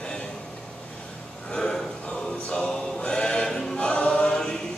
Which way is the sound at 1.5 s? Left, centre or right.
Centre.